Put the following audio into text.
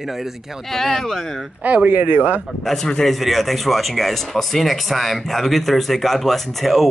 You know, it doesn't count. Yeah, whatever. Hey, what are you going to do, huh? That's it for today's video. Thanks for watching, guys. I'll see you next time. Have a good Thursday. God bless and oh,